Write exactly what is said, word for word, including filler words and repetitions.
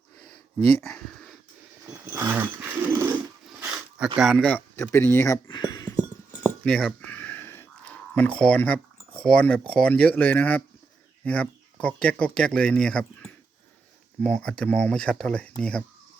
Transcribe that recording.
อย่างนี้ นี่ครับ อาการก็จะเป็นอย่างนี้ครับ นี่ครับ มันคอนครับ คอนแบบคอนเยอะเลยนะครับ นี่ครับก็แก๊กก็แก๊กเลยนี่ครับ มองอาจจะมองไม่ชัดเท่าไหร่นี่ครับ